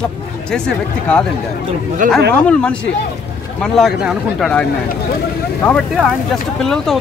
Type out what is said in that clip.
చేసే వ్యక్తి కాదండి ఆయన. ఆయన మామూలు మనిషి, మనలాగానే అనుకుంటాడు ఆయన. కాబట్టి ఆయన జస్ట్ పిల్లలతో.